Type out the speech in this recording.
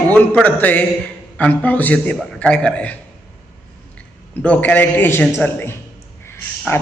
ऊन पडतंय आणि पाऊस येते बघा, काय कराय, डोक्याला एक टेन्शन चाललंय.